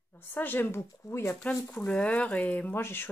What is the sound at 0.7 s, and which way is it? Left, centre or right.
Speech, left.